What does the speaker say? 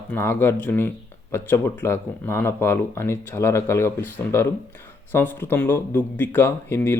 నాగార్జుని, పచ్చబొట్లాకు, నానపాలు అని చాలా రకాలుగా పిలుస్తుంటారు. సంస్కృతంలో దుగ్ధిక, హిందీలో.